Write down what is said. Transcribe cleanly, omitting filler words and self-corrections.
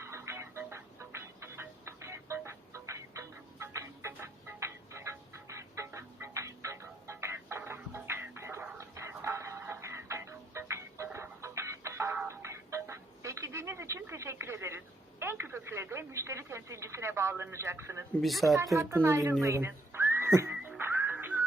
Beklediğiniz için teşekkür ederiz. En kısa sürede müşteri temsilcisine bağlanacaksınız. Bir saattir Lütfen hattan bunu dinliyorum. ayrılmayınız.